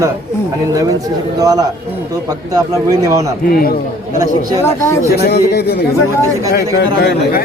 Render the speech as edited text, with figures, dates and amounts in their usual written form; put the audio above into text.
आणि नवीन शिक्षक जो आला तो फक्त आपला वेळ निभावणार, त्याला शिक्षणाची गुणवत्तेची काही देणं घेणं राहणार नाही.